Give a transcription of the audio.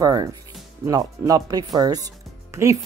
Not prefers.